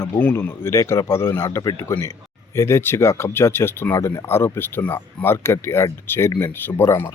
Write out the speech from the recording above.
భూములను విలేకరుల పదవిని అడ్డుపెట్టుకుని యథేచ్ఛగా కబ్జా చేస్తున్నాడని ఆరోపిస్తున్న market yard chairman Subbarama.